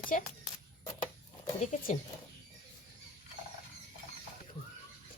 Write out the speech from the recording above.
দেখেছেন?